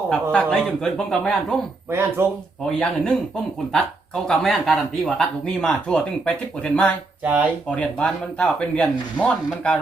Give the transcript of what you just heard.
ครับถ้าไกลจนเกินผมก็ไม่อ่านตรง ไม่อ่านตรง พออีกอย่างหนึ่งผมคุณตัดเขาก็ไม่อ่านการันตีว่าตัดลูกนี้มาชั่วถึง80%ไหม ใช่ พอเรียนบ้านมันถ้าเป็นเรียนม่อนมันก็